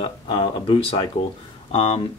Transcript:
a boot cycle.